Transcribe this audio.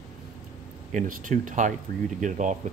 And it's too tight for you to get it off with.